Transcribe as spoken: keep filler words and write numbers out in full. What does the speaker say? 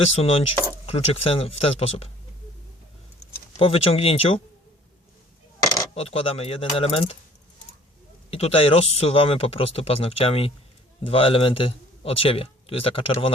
Wysunąć kluczyk w ten, w ten sposób. Po wyciągnięciu odkładamy jeden element i tutaj rozsuwamy po prostu paznokciami dwa elementy od siebie. Tu jest taka czerwona.